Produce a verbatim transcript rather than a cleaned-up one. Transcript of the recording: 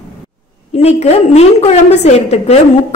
இன்னைக்கு மீன் குழம்பு செய்யறதுக்கு.